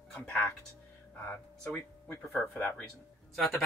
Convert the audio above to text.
compact. So we prefer it for that reason. So at the